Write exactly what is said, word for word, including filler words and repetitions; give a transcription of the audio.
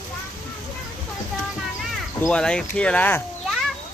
เคยเจอนะน่ะ ตัวอะไรพี่อะไร ยักษ์